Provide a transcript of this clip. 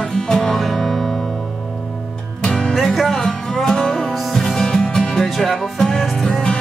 On. They call them roasts. They travel fast.